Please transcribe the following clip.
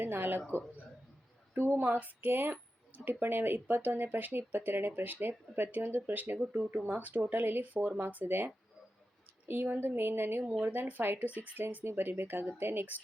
4. 2 ಮಾರ್ಕ್ಸ್ಗೆ ಟಿಪ್ಪಣಿ 21ನೇ ಪ್ರಶ್ನೆ, 22ನೇ ಪ್ರಶ್ನೆ. ಪ್ರತಿಯೊಂದು ಪ್ರಶ್ನೆಗೂ 2 2 ಮಾರ್ಕ್ಸ್. ಟೋಟಲ್ ಇಲ್ಲಿ 4 ಮಾರ್ಕ್ಸ್ ಇದೆ. ಈ ಒಂದು ಮೇನ್ನ ನೀವು more than 5 to 6 lines ನೀವು ಬರಿಬೇಕಾಗುತ್ತೆ. ನೆಕ್ಸ್ಟ್.